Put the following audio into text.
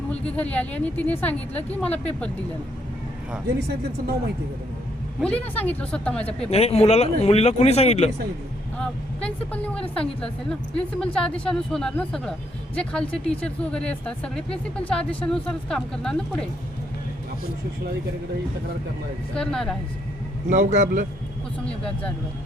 मुलगी घरी आली आणि तिने सांगितलं की मला पेपर दिला नाही. ज्यांनी सांगितलं त्यांचं नाव माहिती आहे का तुम्हाला? मुलीने सांगितलं स्वतः माझ्या पेपर. नाही, मुलीला कोणी सांगितलं? कोणी सांगितलं? प्रिन्सिपलने वगैरे सांगितलं असेल ना. प्रिन्सिपलच्या आदेशानुसार होणार ना सगळं. जे खालचे टीचर्स वगैरे असतात, सगळे प्रिन्सिपलच्या आदेशानुसारच काम करणार ना पुढे. आपण शिक्षणाधिकाऱ्याकडे ही तक्रार करणार आहे का? करणार आहे. नाव काय आपलं? कुसुम लिवराज जाधव.